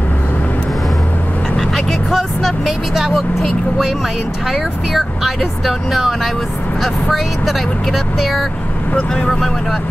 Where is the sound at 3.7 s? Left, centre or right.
Centre.